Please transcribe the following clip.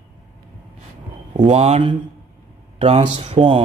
One transform.